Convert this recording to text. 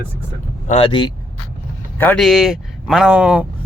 అది కాబట్టి మనం.